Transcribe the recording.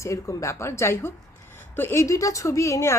এরকম ব্যাপার। যাই হোক, তো এই দুইটা ছবি এনে।